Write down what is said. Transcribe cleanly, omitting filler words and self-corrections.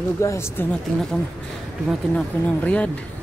Hello guys, dumating na kami. Dumating na ako ng Riyadh.